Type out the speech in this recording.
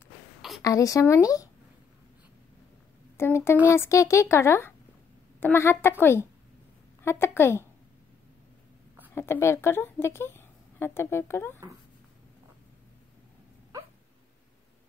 আরিশামণি, তুমি তুমি আজকে কি করো? তোমার হাতটা কই? হাতটা কই? হাতটা বের করো দেখি, হাতটা বের করো।